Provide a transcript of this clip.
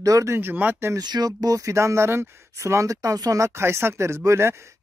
Dördüncü maddemiz şu, bu fidanların sulandıktan sonra kaysak deriz. Böyle